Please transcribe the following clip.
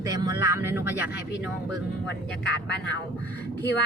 แต่หมอลำเนี่ย นกก็อยากให้พี่น้องเบิ่งบรรยากาศบ้านเฮา ที่ว่